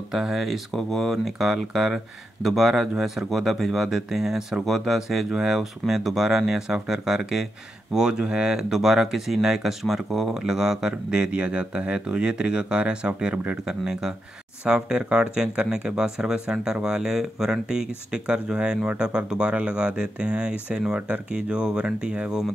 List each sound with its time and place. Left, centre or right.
0.1 s speech: centre; by 13.6 s right
13.7 s speech: centre